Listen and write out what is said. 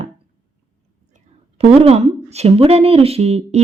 పూర్వం శంభుడనే ఋషి ఈ